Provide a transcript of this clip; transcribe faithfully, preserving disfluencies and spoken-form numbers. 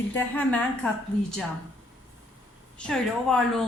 Hemen katlayacağım. Şöyle overlock.